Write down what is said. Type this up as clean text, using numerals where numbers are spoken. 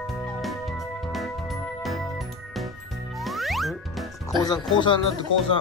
高3、高3になって高3。